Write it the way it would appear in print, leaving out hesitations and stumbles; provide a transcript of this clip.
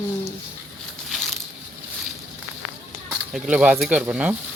এগুলো ভাজি করবো না?